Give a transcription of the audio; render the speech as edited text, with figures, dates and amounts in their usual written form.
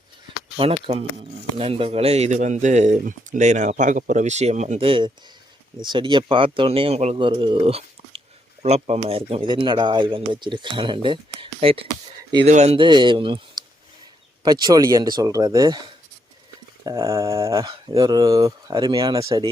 வணக்கம் நண்பர்களே. இது வந்து இன்றைய நாங்கள் பார்க்க போகிற விஷயம் வந்து, இந்த செடியை பார்த்தோன்னே உங்களுக்கு ஒரு குழப்பமாக இருக்கும், இது என்னடா இவன் வச்சிருக்கானு. ரைட், இது வந்து பச்சோலி என்று சொல்கிறது. இது ஒரு அருமையான செடி.